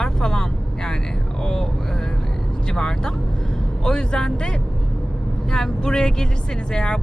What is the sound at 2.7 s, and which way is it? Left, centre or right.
Speech, centre.